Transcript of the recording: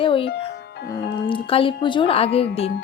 ওই কালী পুজোর আগের দিন।